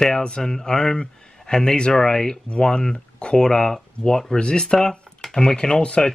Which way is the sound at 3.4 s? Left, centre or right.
Centre.